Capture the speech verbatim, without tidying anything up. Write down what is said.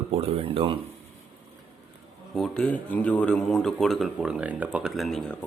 போட வேண்டும். போட்டு இங்கே ஒரு மூன்று கோடுகள் போடுங்க. இந்த பக்கத்துலேருந்து இங்கே.